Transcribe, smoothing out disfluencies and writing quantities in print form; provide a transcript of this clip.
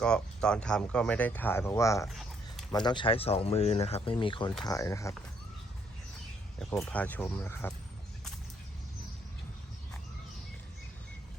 ก็ตอนทำก็ไม่ได้ถ่ายเพราะว่า มันต้องใช้สองมือนะครับ ไม่มีคนถ่ายนะครับ เดี๋ยวผมพาชมนะครับ